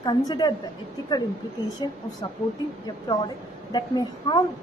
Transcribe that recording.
Consider the ethical implication of supporting a product that may harm